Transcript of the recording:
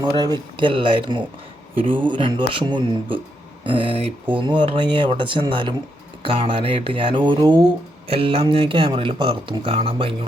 ഒരു വ്യക്തിയല്ലായിരുന്നു ഒരു 2 വർഷം മുൻപ്. ഇപ്പോൾ എന്ന് പറഞ്ഞു കഴിഞ്ഞാൽ എവിടെ ചെന്നാലും കാണാനായിട്ട് ഞാൻ ഓരോ എല്ലാം ഞാൻ ക്യാമറയിൽ പകർത്തും, കാണാൻ ഭംഗിയുള്ള.